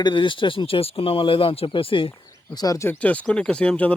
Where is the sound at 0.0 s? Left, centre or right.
Left.